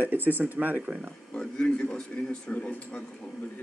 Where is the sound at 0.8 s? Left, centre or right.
Right.